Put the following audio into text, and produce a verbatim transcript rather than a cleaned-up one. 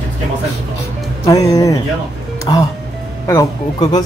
つけませんとか。ええ。嫌なんで。あ、だからここ。